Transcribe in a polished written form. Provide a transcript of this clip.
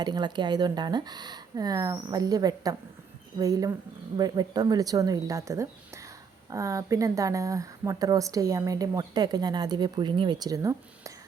കാര്യങ്ങളൊക്കെ ആയതുകൊണ്ടാണ് വലിയ വെട്ടം, വെയിലും വെട്ടവും വെളിച്ചമൊന്നും ഇല്ലാത്തത്. പിന്നെന്താണ്, മുട്ട റോസ്റ്റ് ചെയ്യാൻ വേണ്ടി മുട്ടയൊക്കെ ഞാൻ ആദ്യമേ പുഴുങ്ങി വെച്ചിരുന്നു.